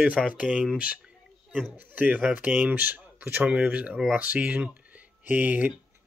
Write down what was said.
35 games in 35 games for Tranmere Rovers last season. He